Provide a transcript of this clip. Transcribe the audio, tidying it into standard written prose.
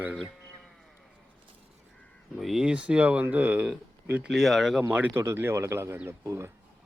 இது நம்ம ஈஸியாக வந்து வீட்லேயே அழகாக மாடி தோட்டத்துலேயே வளர்க்கலாங்க இந்த பூவை.